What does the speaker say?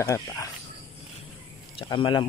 Paa. Tsaka malambot.